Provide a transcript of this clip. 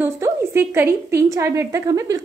दोस्तों इसे करीब 3-4 मिनट तक हमें बिल्कुल।